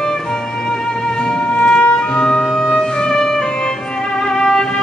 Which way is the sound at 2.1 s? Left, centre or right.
Left.